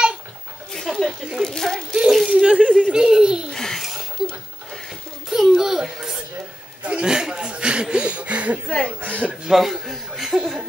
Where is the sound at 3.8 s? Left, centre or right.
Centre.